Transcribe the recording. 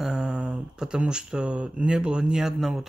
Потому что не было ни одного.